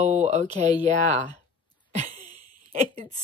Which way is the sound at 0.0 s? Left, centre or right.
Right.